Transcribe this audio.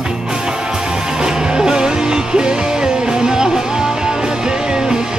Hurricane and a heart.